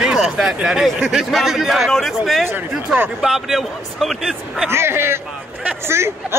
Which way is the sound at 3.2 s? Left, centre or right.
Centre.